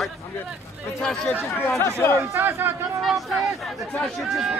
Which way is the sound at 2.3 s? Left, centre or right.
Right.